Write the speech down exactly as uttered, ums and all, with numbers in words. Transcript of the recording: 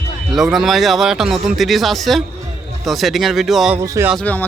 লোকনাথ মাইকে আবার একটা নতুন তিরিশ আসছে, তো সেটিংয়ের ভিডিও অবশ্যই আসবে আমার।